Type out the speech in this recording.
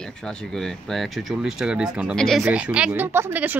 180 করে, প্রায় 140 টাকা ডিসকাউন্ট। আমি এখান থেকে শুরু করি, একদম প্রথম থেকে শুরু।